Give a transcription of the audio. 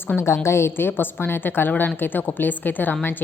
గంగ అయితే పుష్పని అయితే కలవడానికి అయితే ఒక ప్లేస్కి అయితే రమ్మని.